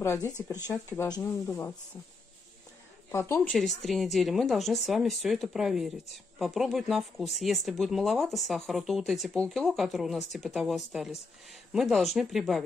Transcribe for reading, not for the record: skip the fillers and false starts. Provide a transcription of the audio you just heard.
Бродить, и перчатки должны надуваться. Потом, через 3 недели, мы должны с вами все это проверить. Попробовать на вкус. Если будет маловато сахара, то вот эти полкило, которые у нас типа того остались, мы должны прибавить.